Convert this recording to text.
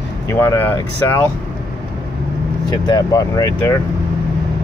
You want to excel, hit that button right there.